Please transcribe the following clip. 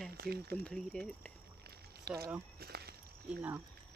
Tattoo completed. So, you know.